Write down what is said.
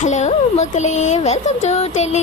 Hello மக்களே, welcome to Delhi.